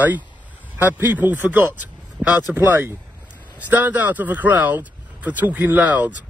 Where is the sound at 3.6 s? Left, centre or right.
Right.